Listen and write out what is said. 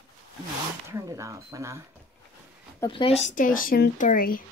I turned it off when I... A PlayStation 3.